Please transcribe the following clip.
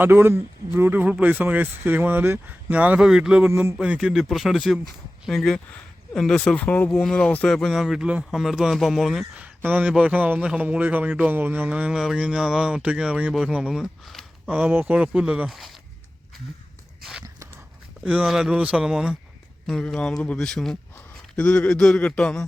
അടിപൊളി beautiful പ്ലേസാണ് guys. ശരിക്കും പറഞ്ഞാൽ ഞാനിപ്പോൾ വീട്ടിൽ ഇവിടുന്ന് എനിക്ക് ഡിപ്രഷൻ അടിച്ച് എനിക്ക് എന്റെ സെൽഫ് കൺട്രോൾ പോകുന്നൊരവസ്ഥയായപ്പോൾ ഞാൻ വീട്ടിൽ അമ്മയടുത്ത് വന്നപ്പോൾ അമ്മ പറഞ്ഞു, എന്നാൽ നീ പതുക്കെ നടന്ന് കടമ്പൂടിയൊക്കെ ഇറങ്ങിയിട്ട് വന്നു പറഞ്ഞു. അങ്ങനെ ഞങ്ങൾ ഇറങ്ങി, ഞാൻ അതാ ഒറ്റയ്ക്ക് ഇറങ്ങി പതുക്കെ നടന്ന്. അതാകുമ്പോൾ കുഴപ്പമില്ലല്ലോ. ഇത് നല്ല അടിപൊളി സ്ഥലമാണ്, നിങ്ങൾക്ക് കാണുമ്പോൾ പ്രതീക്ഷിക്കുന്നു. ഇതൊരു കെട്ടാണ്.